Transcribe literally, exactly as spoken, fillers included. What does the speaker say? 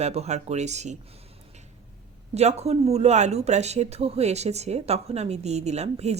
ব্যবহার করেছি। যখন মূলো আলু প্রায় সেদ্ধ হয়ে এসেছে, তখন আমি দিয়ে দিলাম ভেজে।